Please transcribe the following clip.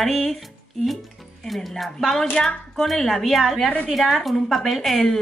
Nariz y en el labio. Vamos ya con el labial. Voy a retirar con un papel el